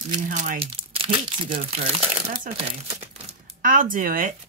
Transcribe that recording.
You know how I hate to go first, but that's okay. I'll do it.